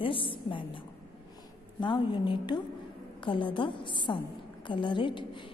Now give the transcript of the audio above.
This manner. Now you need to color the sun. Color it.